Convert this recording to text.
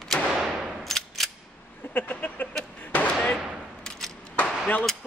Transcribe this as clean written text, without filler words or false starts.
Okay. Now let's put